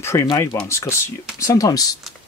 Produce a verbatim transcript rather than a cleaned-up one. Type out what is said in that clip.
Pre-made ones, because sometimes.